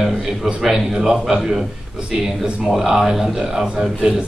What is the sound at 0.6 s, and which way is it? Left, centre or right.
Speech, centre.